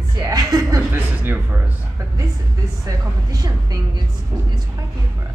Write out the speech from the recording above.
Yeah. But this is new for us. But this competition thing, it's quite new for us.